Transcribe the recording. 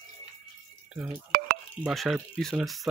বাসার পিছনের।